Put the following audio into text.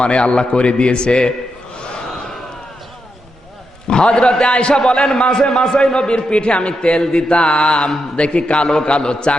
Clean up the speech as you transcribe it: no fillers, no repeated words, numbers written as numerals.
আল্লাহ করে দিয়েছে। হযরতে আয়েশা বলেন, মাঝে মাঝে নবীর পিঠে আমি তেল দিতাম, দেখি কালো কালো।